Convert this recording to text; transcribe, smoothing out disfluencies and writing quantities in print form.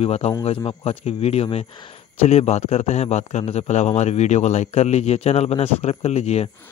भी बताऊंगा इसमें आपको आज की वीडियो में। चलिए बात करते हैं। बात करने से पहले आप हमारी वीडियो को लाइक कर लीजिए, चैनल पर सब्सक्राइब कर लीजिए।